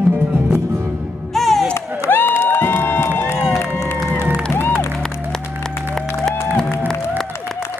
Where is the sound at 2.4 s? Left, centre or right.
Left.